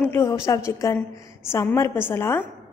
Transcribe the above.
To house of chicken summer ஸ்பெஷலாக.